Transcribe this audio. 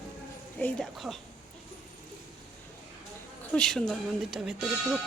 এই দেখো, খুব সুন্দর মন্দিরটা, ভেতরে পুরো।